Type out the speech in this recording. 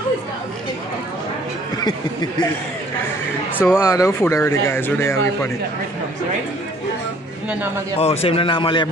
So the food already, guys. We're there, we put it. Breadcrumbs, right? No, normally. Oh, same normally.